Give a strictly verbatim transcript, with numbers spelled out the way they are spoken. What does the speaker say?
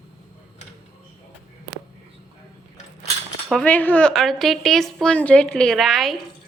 હવે હું અડધી ટીસ્પૂન જેટલી રાઈ.